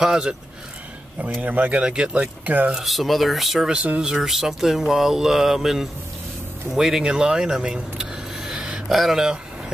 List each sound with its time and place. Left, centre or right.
0.0 s speech: centre
1.4 s speech: right
1.8 s speech: centre
2.4 s speech: right
2.7 s speech: centre
8.5 s a sound: centre
8.9 s speech: centre